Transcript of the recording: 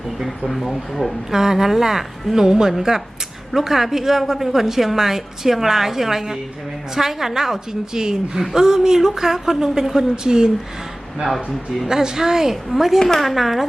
ผมเป็นคนม้งครับผม นั่นแหละ หนูเหมือนกับลูกค้าพี่เอื้อมก็เป็นคนเชียงใหม่เชียงรายเชียงอะไรเงี้ย จีนใช่ไหมครับ ใช่ค่ะหน้าออกจีนจีนเออมีลูกค้าคนหนึงเป็นคนจีน หน้าออกจีนจีน แต่ใช่ไม่ได้มานานแล้ว